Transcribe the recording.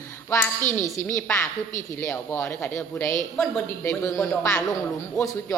ว่าปีนี้สิมีปลาคือปีที่แล้วบ่เด้อค่ะเด้อ ผู้ใด มันบ่ดิ่ง ได้เบิ่งปลาลงหลุม โอ้ สุดย